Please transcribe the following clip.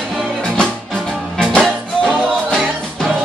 Let's go, let's go.